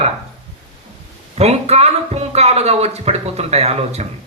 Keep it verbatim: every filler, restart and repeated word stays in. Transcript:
పుంకాను పుంకాలుగా వచ్చి పడిపోతుంటాయి ఆలోచనలు.